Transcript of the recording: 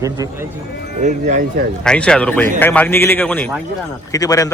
त्यांची? एक 80,000. 80,000 रुपये. काही मागणी केली का कोणी? मागे राहणार. कितीपर्यंत?